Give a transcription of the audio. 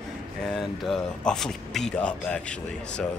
And awfully beat up, actually. So